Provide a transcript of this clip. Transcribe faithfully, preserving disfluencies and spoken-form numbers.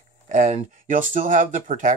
And you'll still have the protection.